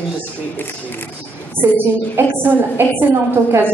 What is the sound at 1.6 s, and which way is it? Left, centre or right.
A woman's voice, right.